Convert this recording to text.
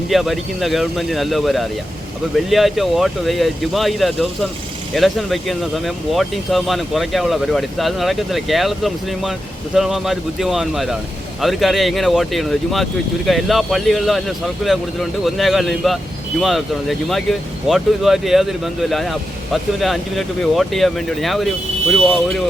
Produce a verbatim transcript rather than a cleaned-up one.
India ഭരിക്കുന്ന government നല്ലപോലെ അറിയാം. അപ്പോൾ വെള്ളിയാഴ്ച വോട്ട് ജുമായിലെ ദിവസം ഇലക്ഷൻ വയ്ക്കുന്ന സമയം വോട്ടിംഗ് ശതമാനം കുറയ്ക്കാനുള്ള പരിപാടി അത് നടക്കത്തില്ല. കേരളത്തിലെ മുസ്ലിം മുസൽമാന്മാർ ബുദ്ധിമാന്മാരാണ്. അവർക്കറിയാം എങ്ങനെ വോട്ട് ചെയ്യണത്. ജുമാ ചു- ചുരുക്കം എല്ലാ പള്ളികളിലും അതിന്റെ സർക്കുലർ കൊടുത്തിട്ടുണ്ട്. ഒന്നേകാലിന് മുമ്പ് ജുമാ നടത്തണം. ജുമാക്ക് വോട്ടും ഇതുമായിട്ട് യാതൊരു ബന്ധമില്ല. ഞാൻ പത്ത് മിനിറ്റ് അഞ്ച് മിനിറ്റ് പോയി വോട്ട് ചെയ്യാൻ വേണ്ടിയിട്ട് ഞാൻ ഒരു ഒരു ഒരു.